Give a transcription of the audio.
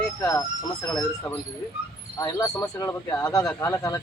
ಅನೇಕ ಸಮಸ್ಯೆಗಳನ್ನ ಎದುರಿಸ್ತಾ ಬಂದಿದ್ವಿ. ಆ ಎಲ್ಲ ಸಮಸ್ಯೆಗಳ ಬಗ್ಗೆ ಆಗಾಗ ಕಾಲ ಕಾಲಕ್ಕೆ.